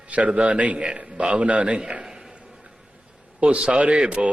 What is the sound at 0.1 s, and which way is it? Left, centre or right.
A man's voice, right.